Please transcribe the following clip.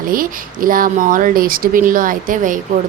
ఇలా మామూలు డస్ట్బిన్లో అయితే వేయకూడదు.